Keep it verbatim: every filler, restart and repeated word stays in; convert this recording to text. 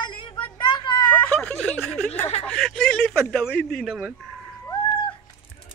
Lilipad na ka! Lilipad daw, eh, hindi naman.